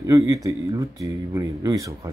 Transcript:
여기 이때 루트 2분의 1 여기서.